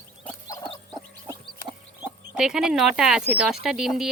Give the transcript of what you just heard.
তো এখানে 9টা আছে, 10টা ডিম দিয়ে।